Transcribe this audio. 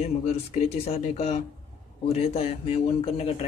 मगर स्क्रैचेस आने का वो रहता है। मैं ऑन करने का ट्राई।